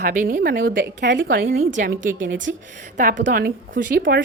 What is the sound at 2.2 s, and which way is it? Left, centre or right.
Speech, right.